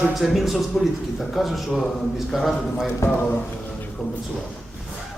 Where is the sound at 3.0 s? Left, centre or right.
Left.